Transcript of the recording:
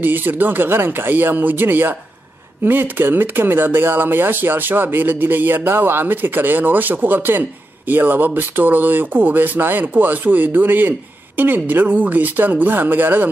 Iyo sirdoonka qaranka ayaa muujinaya meydka mid ka mid a dagaalamayaashii Al-Shabaab ee la dilay iyo dhaawaca midka kale ee nolosha ku qabteen iyo laba bistoolood oo ay ku hubeysnaayeen, kuwaasoo ay doonayeen inay dilal ugu geystaan gudaha magaalada.